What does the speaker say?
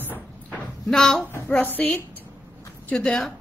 Now proceed to the